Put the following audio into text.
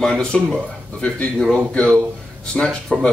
Maina Sumba, the 15-year-old girl snatched from her